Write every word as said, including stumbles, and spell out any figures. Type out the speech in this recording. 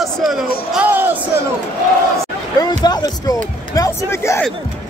Arsenal! Arsenal! Who was that that scored? Nelson again!